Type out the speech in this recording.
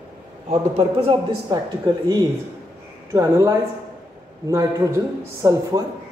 Or the purpose of this practical is to analyze nitrogen, sulfur.